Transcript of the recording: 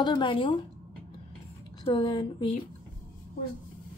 Another manual. So then we.